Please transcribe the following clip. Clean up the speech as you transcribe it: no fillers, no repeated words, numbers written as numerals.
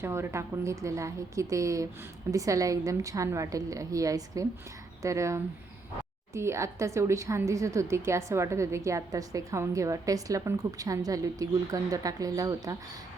त्याच्यावर टाकून घेतलेलं आहे की ते दिसायला एकदम छान वाटेल ही आईस्क्रीम. तर ती आत्ताच एवढी छान दिसत होती की असं वाटत होते की आत्ताच ते खाऊन घ्यावा. टेस्टला पण खूप छान झाली होती, गुलकंद टाकलेला होता.